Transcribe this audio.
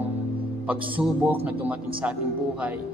Pagsubok na dumating sa ating buhay.